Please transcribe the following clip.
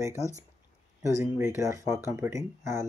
Vehicles using vehicular fog computing.